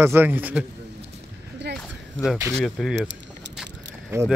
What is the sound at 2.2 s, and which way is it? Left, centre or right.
Speech, centre.